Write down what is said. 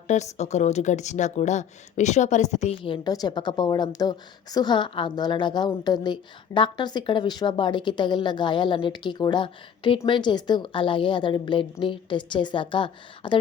Doctors ఒకరోజు గడిచినా కూడా విశ్వ పరిస్థితి ఏంటో చెప్పకపోవడంతో సుహ ఆందోళనగా ఉంటుంది. డాక్టర్స్ ఇక్కడ విశ్వ బాడీకి తగిలిన గాయాలన్నిటికీ కూడా ట్రీట్మెంట్ చేస్తూ అలాగే అతడి బ్లడ్ని టెస్ట్ చేశాక అతడి.